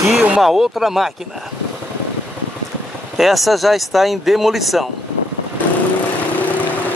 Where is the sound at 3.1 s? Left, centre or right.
Centre.